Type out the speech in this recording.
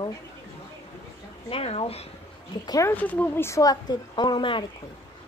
Now, the characters will be selected automatically.